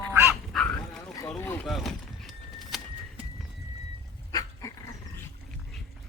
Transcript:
મારે આનું કરવું કામ.